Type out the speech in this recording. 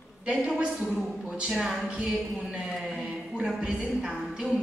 Dentro questo gruppo c'era anche un rappresentante, un